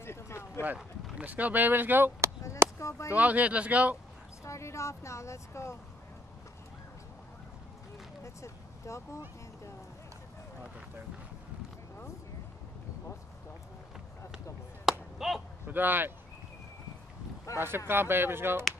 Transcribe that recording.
What? Let's go, baby. Let's go. Let's go, buddy. Two out here. Let's go. Start it off now. Let's go. That's a double and a Out of third. Go. That's double. Good eye. Passive count, baby. Let's go.